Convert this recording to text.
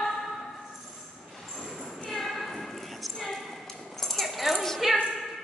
Here, Ellie, here.